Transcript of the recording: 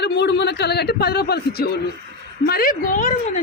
3 మునక్కాయలు కట్టి 10 రూపాయలకి ఇచ్చేవాళ్ళు. మరీ ఘోరంగా ఉంది.